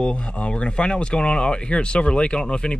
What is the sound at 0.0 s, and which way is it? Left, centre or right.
Speech, left.